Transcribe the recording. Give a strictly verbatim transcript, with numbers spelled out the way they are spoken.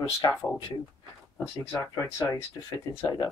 A scaffold tube. That's the exact right size to fit inside that.